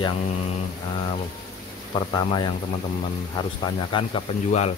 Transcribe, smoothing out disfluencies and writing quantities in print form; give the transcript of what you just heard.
Yang pertama yang teman-teman harus tanyakan ke penjual.